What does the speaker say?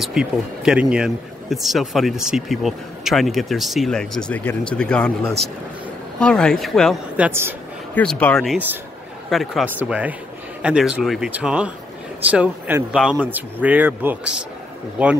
People getting in. It's so funny to see people trying to get their sea legs as they get into the gondolas. All right, well, here's Barney's right across the way, and there's Louis Vuitton. So, and Baumann's Rare Books, one.